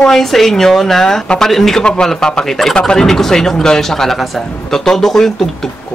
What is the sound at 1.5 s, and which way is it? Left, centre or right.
Speech, centre.